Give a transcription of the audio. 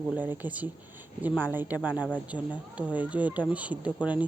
গুলে রেখেছি যে মালাইটা বানাবার জন্য। তো এই যে এটা আমি সিদ্ধ করে নিচ্ছি।